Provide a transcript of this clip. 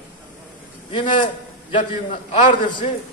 Είναι για την άρδευση.